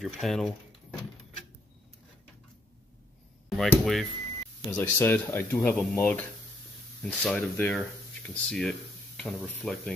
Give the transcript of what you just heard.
Your panel, microwave. As I said, I do have a mug inside of there. If you can see it kind of reflecting.